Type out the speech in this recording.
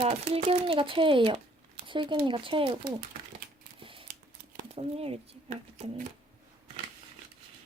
슬기 언니가 최애예요. 슬기 언니가 최애고 썸네일을 찍어야 하기 때문에.